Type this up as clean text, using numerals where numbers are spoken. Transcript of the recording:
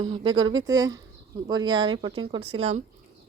ব্যাগের ভিতরে বরিয়া রিপোর্টিং করছিলাম।